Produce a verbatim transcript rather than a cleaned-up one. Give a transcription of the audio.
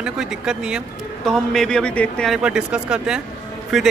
कोई दिक्कत नहीं है। तो हम मे भी अभी देखते हैं यार, एक बार डिस्कस करते हैं फिर।